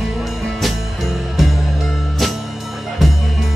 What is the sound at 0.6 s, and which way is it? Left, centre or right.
Music, centre.